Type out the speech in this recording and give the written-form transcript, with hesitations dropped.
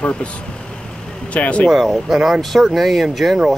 Purpose chassis. Well, and I'm certain AM General